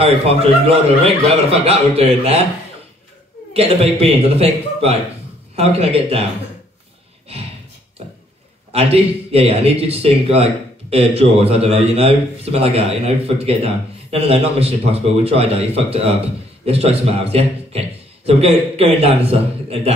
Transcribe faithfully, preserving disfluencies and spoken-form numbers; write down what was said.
Harry Potter and Lord of the Rings, whatever the fuck that was doing there. Get the baked beans, and I think, right, how can I get down? Andy? Yeah, yeah, I need you to sing, like, uh, Jaws, I don't know, you know, something like that, you know, for to get down. No, no, no, not Mission Impossible, we tried that, you fucked it up. Let's try something else, yeah? Okay. So we're go, going down this, uh, down.